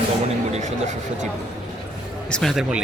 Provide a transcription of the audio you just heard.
Governing বডির সদস্য সচিব। ইসমাইল হায়দার মল্লিক।